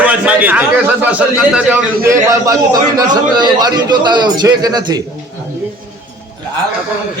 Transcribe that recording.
જ માંગે છે. નાગેશ્વર દર્શન કરતા જાઓ, બે બાજુ તમે દર્શન વાળી જોતા જાઓ, છે કે નથી?